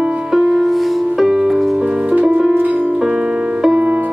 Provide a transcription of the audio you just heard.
(no speech)